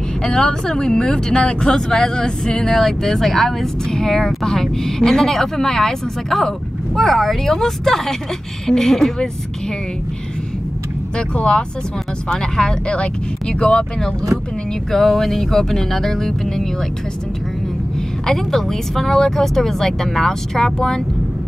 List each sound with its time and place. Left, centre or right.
0.2 s speech: centre
11.1 s speech: centre
14.9 s speech: centre
18.2 s speech: centre